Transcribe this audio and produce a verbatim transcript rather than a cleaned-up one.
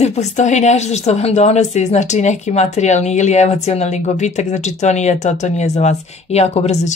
Postoji nešto što vam donosi, znači neki materijalni ili emocionalni gubitak, znači to nije to, to nije za vas. I jako brzo.